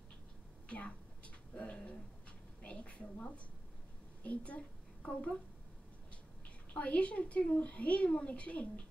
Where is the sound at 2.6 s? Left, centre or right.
Left.